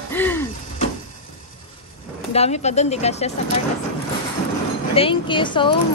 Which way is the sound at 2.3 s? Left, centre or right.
Centre.